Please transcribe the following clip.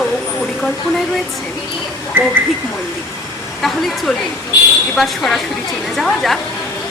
ও পরিকল্পনায় রয়েছেন অভীক মল্লিক। তাহলে চলুন এবার সরাসরি চলে যাওয়া যাক।